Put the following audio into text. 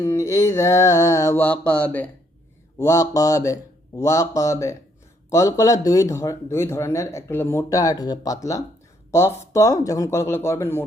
ইযা ওয়াকাব, ওয়াকাব, ওয়াকাব। কলকলা দুই ধরনের, একটা হলো মোটা, একটা হলো পাতলা। কফ তো যখন কলকলা করবেন।